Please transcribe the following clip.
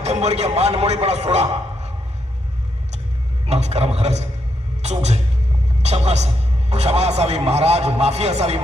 मध्यमवर्गीय मानमोडेपणा सोडा. माफ करा महाराज, चूक झाली, क्षमा असावी. क्षमा असावी महाराज, माफी असावी.